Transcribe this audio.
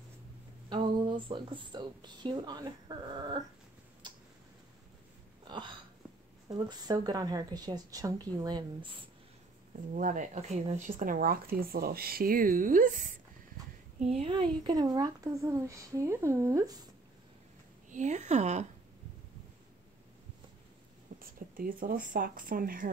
Oh, those look so cute on her. Oh, it looks so good on her because she has chunky limbs. I love it. Okay, then she's going to rock these little shoes. Yeah, you're going to rock those little shoes. Yeah. Let's put these little socks on her.